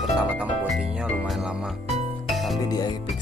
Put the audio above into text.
Pertama-tama bootingnya lumayan lama, tapi di Epic.